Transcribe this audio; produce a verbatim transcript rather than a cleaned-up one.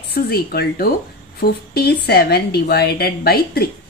X is equal to fifty seven divided by three.